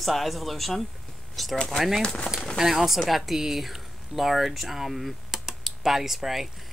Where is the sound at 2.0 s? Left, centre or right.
Left.